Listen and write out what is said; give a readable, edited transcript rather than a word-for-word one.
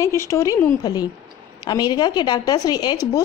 एक स्टोरी मूंगफली। अमेरिका के डॉक्टर श्री एच.